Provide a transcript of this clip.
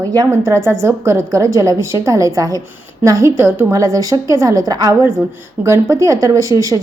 या मंत्राचा जप करत करत जलाभिषेक घालायचा आहे. नाहीतर तुम्हाला जर शक्य झालं तर आवर्जून गणपती अथर्वशीर्ष.